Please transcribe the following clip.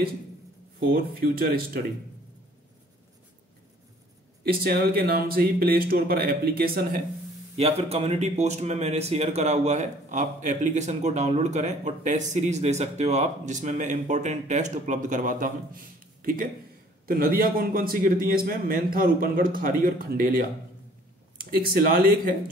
For future study. इस channel के नाम से ही प्ले स्टोर पर एप्लीकेशन है या फिर कम्युनिटी पोस्ट में मैंने शेयर करा हुआ है। आप एप्लीकेशन को डाउनलोड करें और टेस्ट सीरीज ले सकते हो आप, जिसमें मैं इंपॉर्टेंट टेस्ट उपलब्ध करवाता हूं। ठीक है, तो नदियां कौन कौन सी गिरती हैं इसमें? मेंथा, रूपनगढ़, खारी और खंडेलिया। एक शिलालेख है।